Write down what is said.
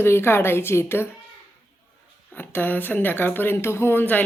सगळी काढायची इथं. आता संध्याकाळपर्यंत होऊन जाईल.